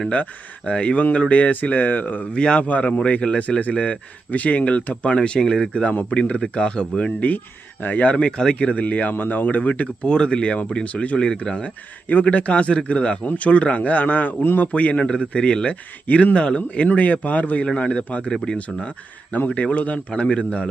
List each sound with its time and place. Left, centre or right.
0.1 s speech: left
2.3 s speech: centre
2.6 s speech: left
5.0 s speech: left
7.3 s speech: left
8.1 s speech: centre
8.5 s speech: left
11.2 s a man's voice: centre; by 14.7 s left
14.7 s speech: left
18.3 s speech: centre
18.5 s speech: left